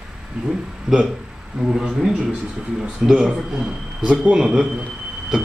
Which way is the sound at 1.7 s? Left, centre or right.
Centre.